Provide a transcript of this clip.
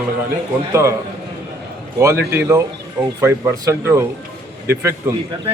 కానీ కొంత క్వాలిటీలో ఒక 5% డిఫెక్ట్ ఉంది.